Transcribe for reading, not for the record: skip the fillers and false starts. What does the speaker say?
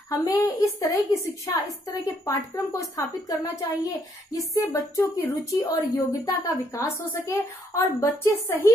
हमें इस तरह की शिक्षा, इस तरह के पाठ्यक्रम को स्थापित करना चाहिए जिससे बच्चों की रुचि और योग्यता का विकास हो सके और बच्चे सही।